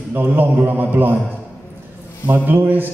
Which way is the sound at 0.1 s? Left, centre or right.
Right.